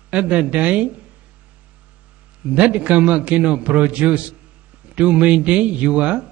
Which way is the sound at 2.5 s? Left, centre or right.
Right.